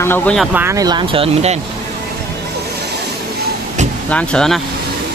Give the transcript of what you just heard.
នៅវិញអត់បានទេឡានច្រើនមែនទេឡានច្រើនណាស់។